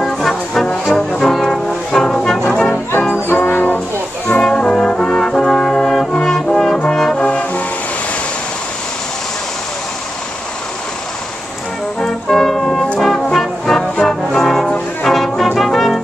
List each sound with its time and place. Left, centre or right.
0.0 s brass instrument: centre
1.1 s music: centre
1.9 s brass instrument: centre
2.5 s music: centre
3.3 s brass instrument: left
4.4 s brass instrument: centre
7.2 s music: centre
12.0 s music: centre
13.0 s brass instrument: centre